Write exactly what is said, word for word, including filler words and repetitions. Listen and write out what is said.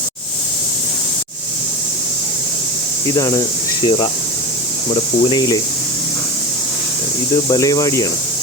ഇതാണ് ഷിറ, നമ്മുടെ പൂനെയിലെ. ഇത് ബലേവാഡിയാണ്.